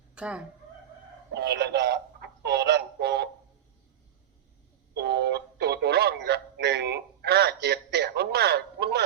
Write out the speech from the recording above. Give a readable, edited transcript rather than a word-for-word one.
ค่ะ แล้วก็ตัวนั่นตัวร่องก็157เนี่ยมันมา